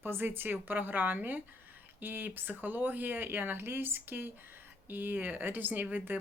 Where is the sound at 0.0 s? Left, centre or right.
Right.